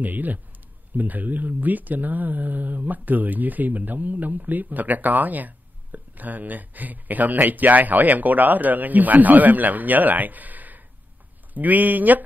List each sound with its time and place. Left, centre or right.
0.0 s speech: right